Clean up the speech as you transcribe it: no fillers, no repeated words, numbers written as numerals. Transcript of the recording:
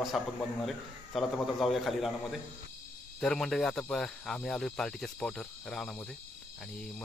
रस्सा आपण बनवणार आहे. चला तर मग आता जाऊया खाली रानामध्ये. तर मंडळी, आता आम्ही आलोय पार्टीच्या स्पॉटवर रानामध्ये आणि.